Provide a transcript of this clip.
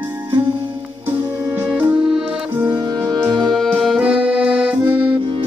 (no speech)